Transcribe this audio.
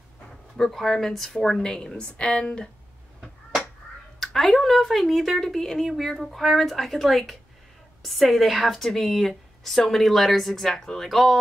Requirements for names, and I don't know if I need there to be any weird requirements. I could like say they have to be so many letters exactly, like all